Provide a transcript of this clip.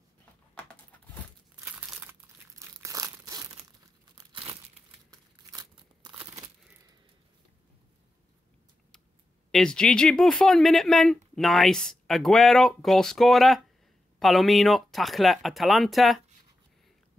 Is Gigi Buffon Minutemen? Nice. Aguero, goal scorer. Palomino, Tackler, Atalanta.